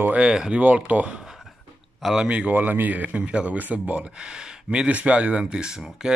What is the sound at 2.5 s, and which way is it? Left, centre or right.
Speech, right.